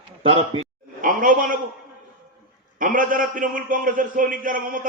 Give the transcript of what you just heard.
তারা আমরাও বানাবো। আমরা যারা তৃণমূল কংগ্রেসের সৈনিক, যারা মমতা।